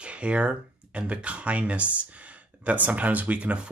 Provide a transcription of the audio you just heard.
care and the kindness that sometimes we can afford.